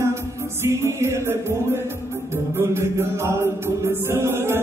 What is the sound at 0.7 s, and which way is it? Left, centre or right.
Music, right.